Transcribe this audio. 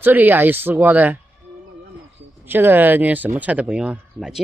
这里也有丝瓜的，现在你什么菜都不用买进。